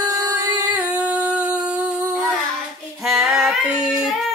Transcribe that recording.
You. Happy.